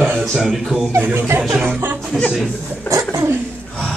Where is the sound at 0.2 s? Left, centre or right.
Centre.